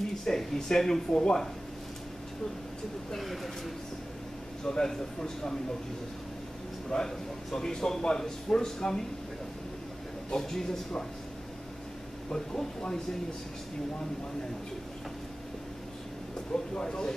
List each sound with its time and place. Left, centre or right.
0.2 s a man's voice: centre
3.2 s speech: centre
4.6 s a man's voice: centre
6.9 s a man's voice: centre
10.3 s a man's voice: centre
12.3 s a man's voice: centre
16.7 s speech: left